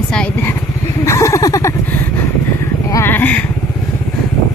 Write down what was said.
Side. Ayan.